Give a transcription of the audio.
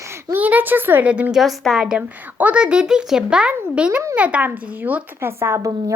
Miraç'a söyledim, gösterdim. O da dedi ki benim neden bir YouTube hesabım yok?